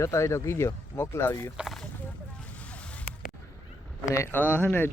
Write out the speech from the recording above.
જોતા હોય તો કીજો, મોકલાવ્યો. અને આ હે ને.